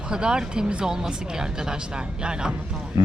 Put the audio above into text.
O kadar temiz olması ki arkadaşlar. Yani anlatamam.